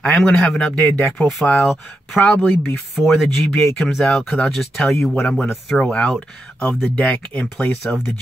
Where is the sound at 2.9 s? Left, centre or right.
Centre.